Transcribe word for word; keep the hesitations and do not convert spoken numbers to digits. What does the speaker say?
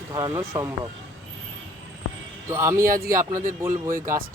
ধরানো সম্ভব। তো আমি আজকে আপনাদের বলবো এই গাছটা।